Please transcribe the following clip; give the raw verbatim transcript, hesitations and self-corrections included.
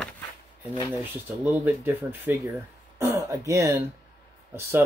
And then there's just a little bit different figure. Again, a subtle.